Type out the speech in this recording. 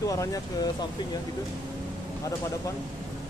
Itu arahnya ke samping ya gitu, hadap-hadapan.